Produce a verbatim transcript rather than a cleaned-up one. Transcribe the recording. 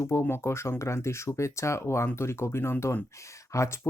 শুভ মকর সংক্রান্তির শুভেচ্ছা ও আন্তরিক অভিনন্দন। আজ।